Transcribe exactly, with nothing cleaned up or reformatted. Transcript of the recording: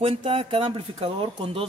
Cuenta cada amplificador con dos.